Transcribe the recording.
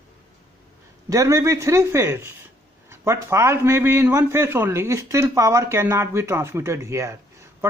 There may be three phases, but fault may be in one phase only. Still power cannot be transmitted here. But